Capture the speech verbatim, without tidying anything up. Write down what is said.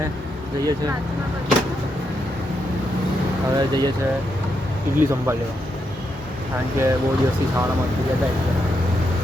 જઈએ છે હવે, જઈએ છે ઇડલી સંભાર લેવા, કારણ કે બહુ દિવસથી ખાવાના મન થઈ ગયા હતા એટલે.